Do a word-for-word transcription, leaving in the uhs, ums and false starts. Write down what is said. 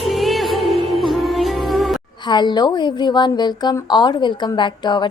Hello everyone, welcome or welcome back to our.